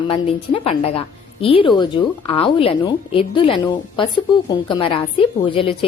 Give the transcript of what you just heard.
సంబంధించిన పండగ. ఈ రోజు ఆవులను, ఎద్దులను పసుపు కుంకుమ రాసి పూజలు.